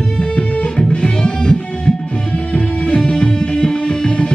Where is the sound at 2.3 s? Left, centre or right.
Left.